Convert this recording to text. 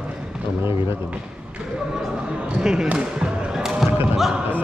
မၤဂ့ၤထီၣ်က့ၤ.